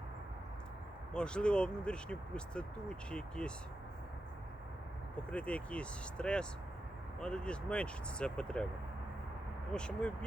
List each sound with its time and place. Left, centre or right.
1.1 s speech: centre
5.3 s speech: centre
9.7 s speech: centre